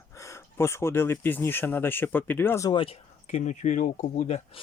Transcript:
Посходили пізніше, треба ще попідв'язувати, кинуть вірьовку буде.